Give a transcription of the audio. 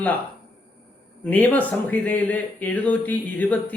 നിയമസംഹിതയിലെ 720.